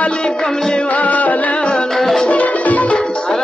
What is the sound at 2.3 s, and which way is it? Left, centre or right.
Music, left.